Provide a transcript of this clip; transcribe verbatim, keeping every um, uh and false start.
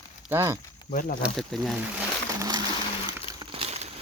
จ้า เบิดแล้ว เอาแต่ตัวใหญ่